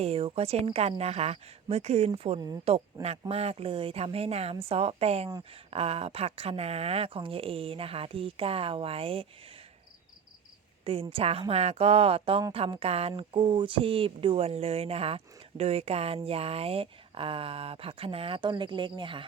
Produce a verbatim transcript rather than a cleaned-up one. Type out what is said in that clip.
อ๋วก็เช่นกันนะคะ เมื่อคืนฝนตกหนักมากเลยทำให้น้ำเซาะแปลง ผักคะน้าของยายเอนะคะ ที่กล้าเอาไว้ ตื่นเช้ามาก็ต้องทำการกู้ชีพด่วนเลยนะคะ โดยการย้าย ผักคะน้าต้นเล็กๆเนี่ยค่ะ